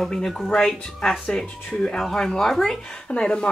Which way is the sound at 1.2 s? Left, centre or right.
Left.